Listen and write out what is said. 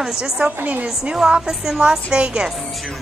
Is just opening his new office in Las Vegas.